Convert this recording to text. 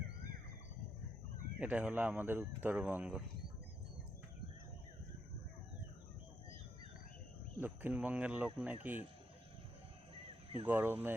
এটা হলো আমাদের উত্তরবঙ্গ। দক্ষিণবঙ্গের লোক নাকি গরমে।